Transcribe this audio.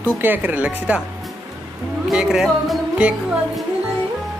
तू क्या करे लक्षिता? के करे? केक।